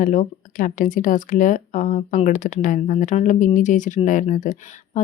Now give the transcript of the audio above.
Captaincy ടാസ്കിൽ പങ്കെടുത്തിട്ടുണ്ടായിരുന്നത്. എന്നിട്ടാണല്ലോ ബിന്നി ജയിച്ചിട്ടുണ്ടായിരുന്നത്. അപ്പോൾ.